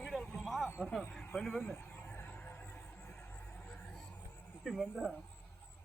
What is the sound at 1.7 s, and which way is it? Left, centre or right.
Vehicle, left.